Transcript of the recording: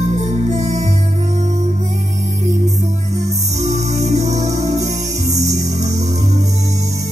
The barrel, waiting for the final gates to open.